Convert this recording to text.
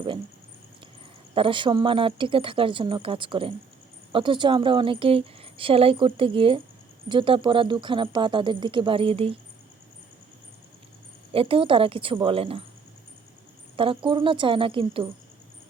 তারা সম্মান আর টিকে থাকার জন্য কাজ করেন। অথচ আমরা অনেকেই সেলাই করতে গিয়ে জুতা পরা দুখানা পা তাদের দিকে বাড়িয়ে দিই, এতেও তারা কিছু বলে না। তারা করুণা চায় না, কিন্তু।